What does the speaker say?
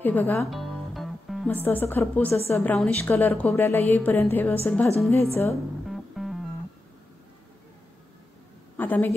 हे बघा, मस्त असं खरपूस असं ब्राउनिश कलर खोबऱ्याला येईपर्यंत हे व्यवस्थित भाजून घ्यायचं. आता मी